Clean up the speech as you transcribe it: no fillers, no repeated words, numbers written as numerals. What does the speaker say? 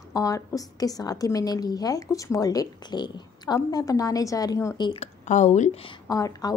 और उसके साथ ही मैंने ली है कुछ मोल्डेड क्ले। अब मैं बनाने जा रही हूँ एक आउल, और।